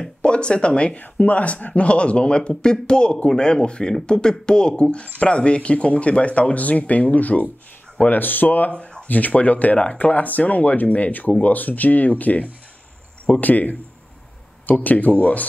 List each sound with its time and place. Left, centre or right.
0.2 s speech: left
1.1 s speech: left
9.0 s speech: left